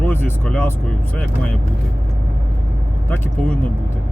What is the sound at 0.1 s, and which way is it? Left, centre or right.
Speech, centre.